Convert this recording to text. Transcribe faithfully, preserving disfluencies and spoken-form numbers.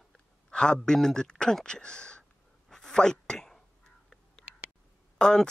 have been in the trenches fighting. And